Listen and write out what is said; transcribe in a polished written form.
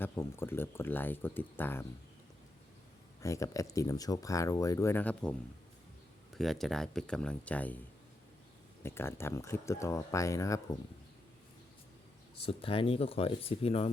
ครับผมกด love กดไลค์กดติดตาม ให้กับแอดตีนำโชคพารวยด้วยนะครับผม เพื่อจะได้เป็นกำลังใจ ในการทำคลิปต่อๆไปนะครับผม สุดท้ายนี้ก็ขอ FC พี่น้อง